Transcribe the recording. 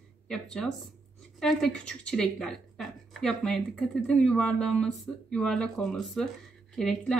yapacağız. Genellikle küçük çilekler yapmaya dikkat edin. Yuvarlak olması gerekli.